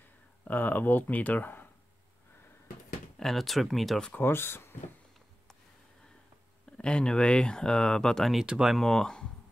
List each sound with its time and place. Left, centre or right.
0.5 s speech: left
3.2 s speech: centre
4.2 s speech: left
6.8 s speech: centre
8.4 s speech: centre
8.7 s speech: centre